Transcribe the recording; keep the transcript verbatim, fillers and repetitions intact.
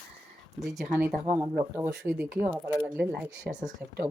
যে যেখানেই থাকো, আমার ব্লগটা অবশ্যই দেখিও, ভালো লাগলে লাইক, শেয়ার, সাবস্ক্রাইবটা।